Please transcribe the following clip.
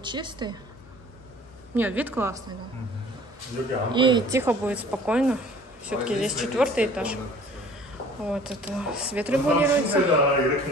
Чистый. Нет, вид классный, да. И тихо будет, спокойно. Все-таки здесь четвертый этаж. Вот это свет регулируется.